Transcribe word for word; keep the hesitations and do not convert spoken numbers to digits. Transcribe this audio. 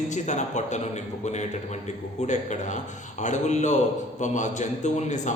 తన పొట్టను నింపుకునేటటువంటి గుహుడెక్కడ, అడవుల్లో జంతువుల్ని.